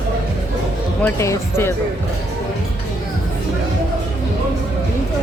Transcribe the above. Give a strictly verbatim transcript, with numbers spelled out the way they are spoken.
നമ്മൾ ടേസ്റ്റ് ചെയ്തു.